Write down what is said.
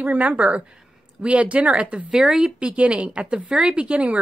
Remember, we had dinner at the very beginning. At the very beginning, we